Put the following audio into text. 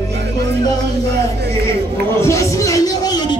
Voici la ye oyo.